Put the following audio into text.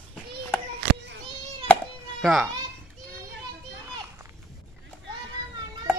Ha.